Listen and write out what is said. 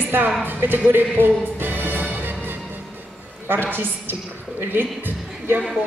Места в категории pole artistic lead.